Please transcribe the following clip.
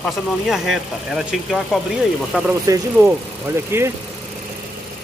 Passa numa linha reta. Ela tinha que ter uma cobrinha aí. Vou mostrar pra vocês de novo. Olha aqui.